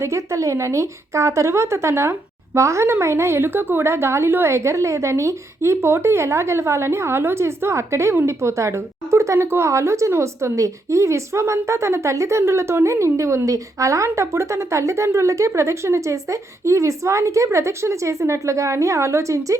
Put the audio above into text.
పరిగెత్తలేనని, ఆ తరువాత తన వాహనమైన ఎలుక కూడా గాలిలో ఎగరలేదని, ఈ పోటీ ఎలా గెలవాలని ఆలోచిస్తూ అక్కడే ఉండిపోతాడు. అప్పుడు తనకు ఆలోచన వస్తుంది. ఈ విశ్వమంతా తన తల్లిదండ్రులతోనే నిండి ఉంది. అలాంటప్పుడు తన తల్లిదండ్రులకే ప్రదక్షిణ చేస్తే ఈ విశ్వానికే ప్రదక్షిణ చేసినట్లుగా అని ఆలోచించి.